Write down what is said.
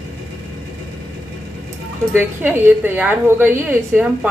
तो देखिए ये तैयार हो गई है। इसे हम